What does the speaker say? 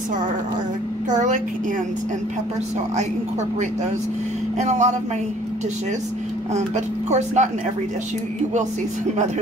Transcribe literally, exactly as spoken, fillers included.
Are, are garlic and, and pepper, so I incorporate those in a lot of my dishes, um, but of course not in every dish. You, you will see some other